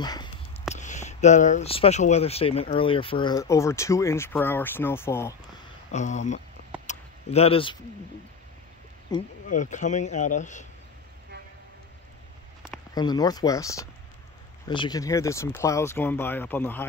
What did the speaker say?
That our special weather statement earlier for over 2 inch per hour snowfall. That is coming at us from the northwest. As you can hear, there's some plows going by up on the high.